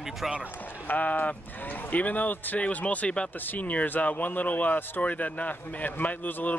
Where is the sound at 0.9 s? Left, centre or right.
Left.